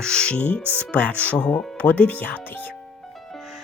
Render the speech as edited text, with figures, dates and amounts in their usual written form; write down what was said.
Вірші з 1 по 9.